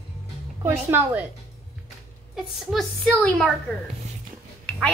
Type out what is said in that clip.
Of course, smell it. It was silly marker. I